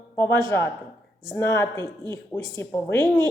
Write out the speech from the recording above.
Поважати, знати їх усі повинні.